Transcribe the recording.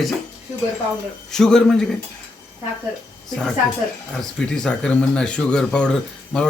Sugar powder. Sugar म्हणजे काय? साखर, पिठी साखर. अरे, पिठी साखर म्हणणार, शुगर पावडर मला.